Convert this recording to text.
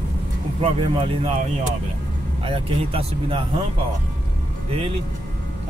Com problema ali em obra. Aí aqui a gente tá subindo a rampa, ó, dele.